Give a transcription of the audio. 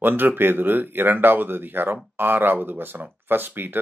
1 பேதுரு 2வது அதிகாரம் 6வது வசனம். 1 Peter.